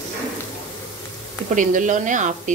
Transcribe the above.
ఇప్పుడు ఇందులోనే half tea